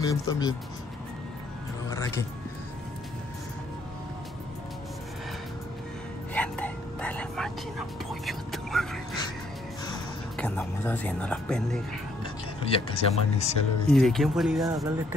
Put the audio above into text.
También. Lo agarra aquí. Gente, dale el machino pollo. ¿Qué andamos haciendo la pendeja? Ya casi amaneció la ¿Y de quién fue la idea de hablarle a este?